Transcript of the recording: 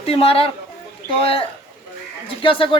মারার তো জিজ্ঞাসা।